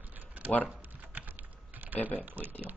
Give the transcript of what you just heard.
War Pepe. Uy, tío.